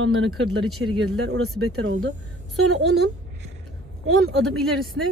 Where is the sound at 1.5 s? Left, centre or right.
Right.